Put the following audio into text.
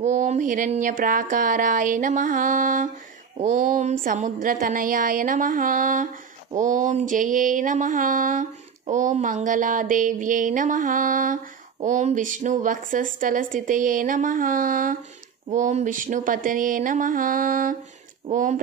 ఓం హిరణ్యప్రాకారాయ నమః. ఓం సముద్రతనయాయ నమః. ఓం జయే నమః. ఓం మంగళాదేవ్యై నమః. ఓం విష్ణువక్షస్థలస్థితయే నమః. ఓం విష్ణుపతయే నమః. ఓం.